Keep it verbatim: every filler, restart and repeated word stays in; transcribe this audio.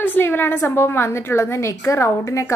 സ്ലീവിലാണ് സംഭവം വന്നിട്ടുള്ളത്. Neck round neck.